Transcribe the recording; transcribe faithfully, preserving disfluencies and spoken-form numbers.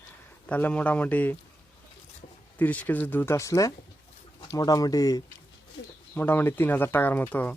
তাহলে মোটামুটি তিরিশ কেজি দুধ আসলে মোটামুটি মোটামুটি তিন হাজার টাকার মতো।